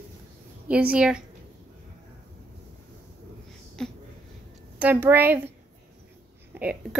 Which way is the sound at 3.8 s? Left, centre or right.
Centre.